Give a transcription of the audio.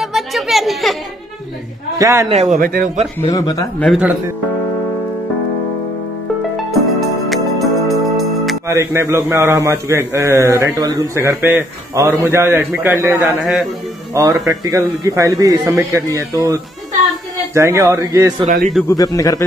बच्चों पे अन्याय। क्या अन्याय हुआ भाई तेरे ऊपर, मेरे को बता, मैं भी थोड़ा। हमारे एक नए ब्लॉग में और हम आ चुके हैं रेंट वाले रूम से घर पे, और मुझे आज एडमिट कार्ड लेने जाना है और प्रैक्टिकल की फाइल भी सबमिट करनी है, तो जाएंगे। और ये सोनाली डुगू भी अपने घर पे।